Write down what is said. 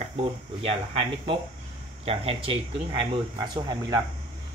Carbon, độ dài là 2m1, trần Henchi cứng 20, mã số 25.